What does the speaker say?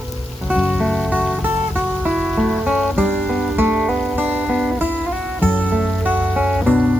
(no speech)